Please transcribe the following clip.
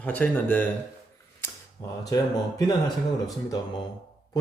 하차했는데 제가 뭐 비난할 생각은 없습니다. 뭐.